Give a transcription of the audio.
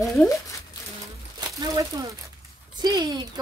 Me hueso. Sí.